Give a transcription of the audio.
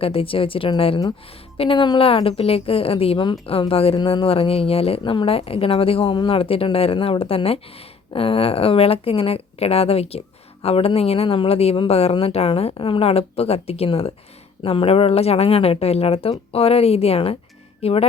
കത്തിച്ച് വെച്ചിട്ടുണ്ടായിരുന്നു. പിന്നെ നമ്മൾ അടുപ്പിലേക്ക് ദീപം പകരുന്നതെന്ന് പറഞ്ഞു കഴിഞ്ഞാൽ നമ്മുടെ ഗണപതി ഹോമം നടത്തിയിട്ടുണ്ടായിരുന്നു. അവിടെ തന്നെ വിളക്കിങ്ങനെ കെടാതെ വയ്ക്കും. അവിടെ നിന്ന് ഇങ്ങനെ നമ്മൾ ദീപം പകർന്നിട്ടാണ് നമ്മുടെ അടുപ്പ് കത്തിക്കുന്നത്. നമ്മുടെ ഇവിടെയുള്ള ചടങ്ങാണ് കേട്ടോ, എല്ലായിടത്തും ഓരോ രീതിയാണ്. ഇവിടെ.